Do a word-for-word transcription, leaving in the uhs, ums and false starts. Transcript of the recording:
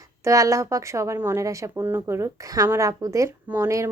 তো আল্লাহ পাক সবার মনের আশা পূর্ণ করুক, আমার আপুদের মনের।